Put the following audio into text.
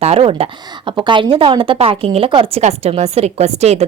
എത്താറുമുണ്ട്. അപ്പോൾ കഴിഞ്ഞ തവണത്തെ പാക്കിങ്ങിൽ കുറച്ച് കസ്റ്റമേഴ്സ് റിക്വസ്റ്റ് ചെയ്തത്.